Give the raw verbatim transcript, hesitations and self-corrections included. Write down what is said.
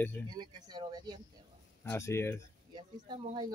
Tiene que ser obediente, ¿va? Así es. Y así estamos ahí.